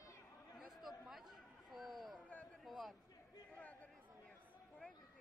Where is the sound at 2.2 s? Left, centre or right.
Left.